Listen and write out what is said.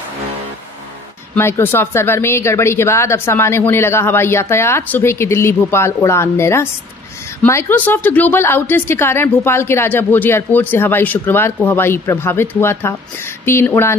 Microsoft server में गड़बड़ी के बाद अब सामान्य होने लगा हवाई यातायात। सुबह की दिल्ली भोपाल उड़ान निरस्त। Microsoft global outage के कारण भोपाल के राजा भोज एयरपोर्ट से हवाई शुक्रवार को हवाई प्रभावित हुआ था। 3 उड़ान।